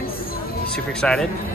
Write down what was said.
You super excited?